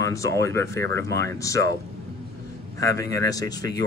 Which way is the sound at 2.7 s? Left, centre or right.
Centre.